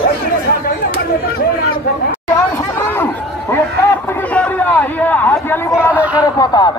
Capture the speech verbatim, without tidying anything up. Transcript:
ये टॉप की जोड़ी आहे, ये हाजी अली मुराद करे पोता।